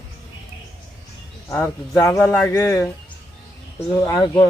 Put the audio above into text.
আর যা যা লাগে আর।